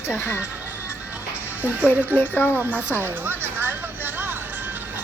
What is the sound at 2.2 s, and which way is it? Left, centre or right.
Speech, left.